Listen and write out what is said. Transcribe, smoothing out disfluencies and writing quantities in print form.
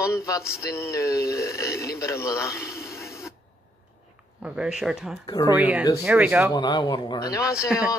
Oh, very short, huh? Korean. Here we go. This is one I want to learn. 안녕하세요.